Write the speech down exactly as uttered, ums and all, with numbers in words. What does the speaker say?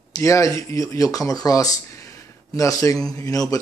Yeah, you, you, you'll come across nothing, you know, but